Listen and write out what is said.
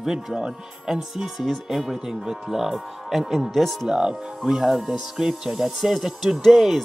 Withdrawn, and she sees everything with love. And in this love, we have the scripture that says that today is